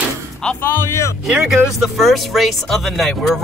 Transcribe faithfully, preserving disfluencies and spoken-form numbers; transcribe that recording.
I'll follow you. Here goes the first race of the night. We're